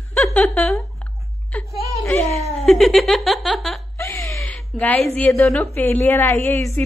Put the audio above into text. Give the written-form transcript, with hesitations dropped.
Guys ये दोनों failure I है, इसीलिए।